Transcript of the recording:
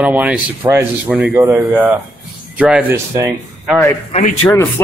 I don't want any surprises when we go to drive this thing. All right, let me turn the